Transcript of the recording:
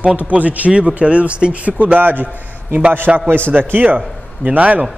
Ponto positivo, que às vezes você tem dificuldade em baixar com esse daqui, ó, de nylon.